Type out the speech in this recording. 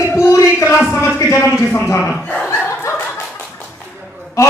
पूरी क्लास समझ के जरा मुझे समझाना।